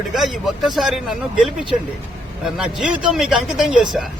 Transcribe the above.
ఈ ఒక్కసారి నన్ను గెలిపించండి. నా జీవితం మీకు అంకితం చేశా.